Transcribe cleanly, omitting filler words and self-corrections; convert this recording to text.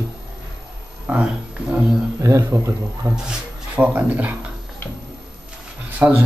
هنا الفوق الفوق. الفوق عندك الحق. خصها.